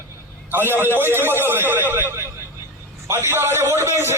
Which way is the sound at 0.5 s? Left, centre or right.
Right.